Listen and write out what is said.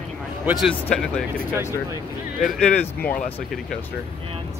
Which is technically a kiddie coaster. It is more or less a kiddie coaster. And